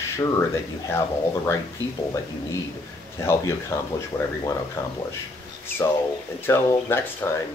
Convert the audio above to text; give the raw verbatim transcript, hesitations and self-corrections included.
Sure that you have all the right people that you need to help you accomplish whatever you want to accomplish. So until next time.